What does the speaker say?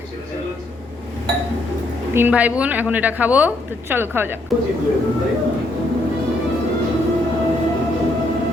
তিন ভাই বোন এখন এটা খাবো, তো চলো খাওয়া যাক।